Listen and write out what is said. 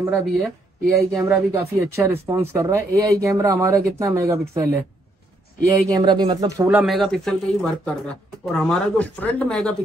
भी है, AI camera भी काफ़ी अच्छा रिस्पॉन्स कर रहा है। AI camera हमारा कितना मेगापिक्सल है, AI camera भी मतलब 16 मेगापिक्सल पे ही वर्क कर रहा है। और हमारा जो फ्रंट मेगा।